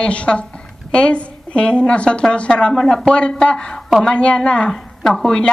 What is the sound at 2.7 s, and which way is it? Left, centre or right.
A woman's voice, centre.